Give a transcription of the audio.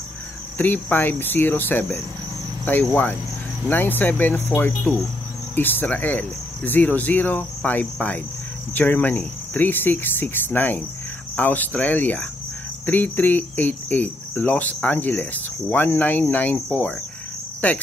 3507, Taiwan 9742, Israel 0055, Germany 3669, Australia 3388, Los Angeles 1994.